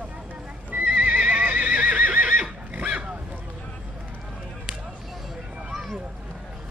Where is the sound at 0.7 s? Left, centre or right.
Right.